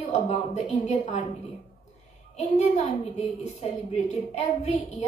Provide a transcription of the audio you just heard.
About the Indian Army Day. Indian Army Day is celebrated every year.